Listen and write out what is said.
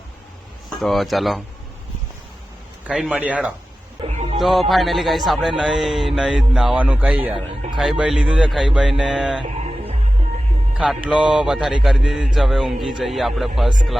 તો ચલો, ખાઈને મળીએ, હેડો. તો ફાઇનલી ગાઈસ, આપણે નહીં નહીં નાવાનું કઈ યાર, ખાઈ બાઈ લીધું છે. ખાઈ બાઈને ખાટલો પથારી કરી દીધી છે. હવે ઊંઘી જઈએ આપણે ફર્સ્ટ ક્લાસ.